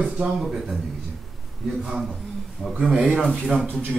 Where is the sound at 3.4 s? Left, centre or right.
Centre.